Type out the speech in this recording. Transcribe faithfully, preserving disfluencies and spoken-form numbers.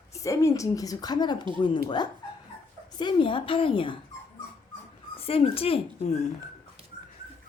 쌤이 지금 계속 카메라 보고 있는 거야? 쌤이야? 파랑이야? 쌤이지? 응.